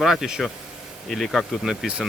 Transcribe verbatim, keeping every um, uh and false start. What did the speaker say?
Брать еще, или как тут написано.